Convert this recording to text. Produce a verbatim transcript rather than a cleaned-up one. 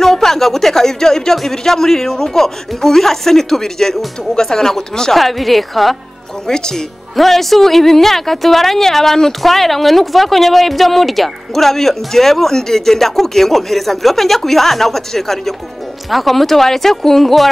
Upanga guteka ibyo ibyo ibiryo muri uru rugo, ubihase ntitubirye, utu- ugasanga ntabwo tubishaka. Mukabireka. Ngo ngo iki? None se ubu ibi myaka tubaranye, abantu twaheranywe, ni ukuvuga ko nyoboye ibyo murya? Ngo urabiyo, njyewe ndege ndakubwiye ngo mpereza enveloppe njye kubihaha, nawe ufate ijerekani ujye kuvoma. Ako muto, waretse kungora.